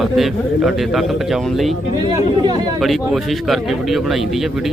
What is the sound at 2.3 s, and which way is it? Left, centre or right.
Speech, centre.